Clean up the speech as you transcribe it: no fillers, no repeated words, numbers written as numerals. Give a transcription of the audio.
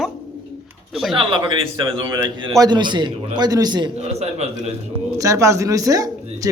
ভাই। আল্লাহ পাকের ইচ্ছা ভাই, জমে রাখি। কয়দিন হইছে? কয়দিন হইছে? 4-5 দিন হয়েছে সম্ভবত। 4-5 দিন হইছে।